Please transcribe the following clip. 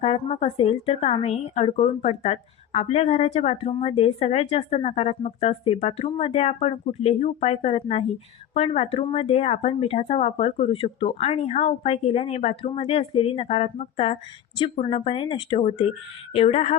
नकारात्मक असेल तर कामे अडकळून पडतात. आपल्या घराच्या बाथरूममध्ये सगळ्यात जास्त नकारात्मकता असते. बाथरूममध्ये आपण कुठलेही उपाय करत नाही, पण बाथरूममध्ये आपण मिठाचा वापर करू शकतो आणि हा उपाय केल्याने बाथरूममध्ये असलेली नकारात्मकता जी पूर्णपणे नष्ट होते. एवढा हा.